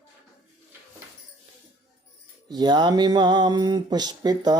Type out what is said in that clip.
యామిమాం Pushpitha.